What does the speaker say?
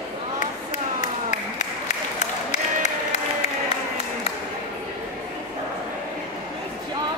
Awesome. Yay. Good job.